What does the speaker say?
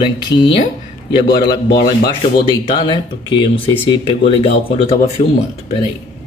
Branquinha. E agora bola lá embaixo que eu vou deitar, né? Porque eu não sei se pegou legal quando eu tava filmando. Pera aí.